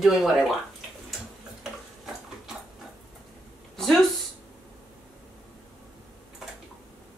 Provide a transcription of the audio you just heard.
Doing what I want. Zeus.